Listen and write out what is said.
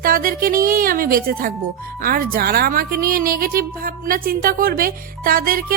তাদেরকে নিয়েই আমি বেঁচে থাকবো। আর যারা আমাকে নিয়ে নেগেটিভ ভাবনা চিন্তা করবে তাদেরকে।